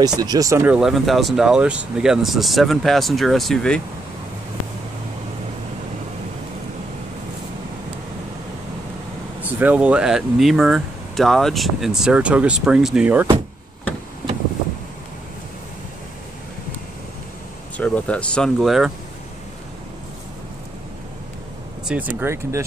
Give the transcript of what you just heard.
Priced at just under $11,000. And again, this is a 7-passenger SUV. It's available at Nemer Dodge in Saratoga Springs, New York. Sorry about that sun glare. You can see it's in great condition.